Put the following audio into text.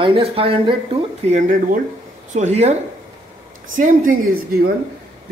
Minus 500 to 300 volt. So here same thing is given.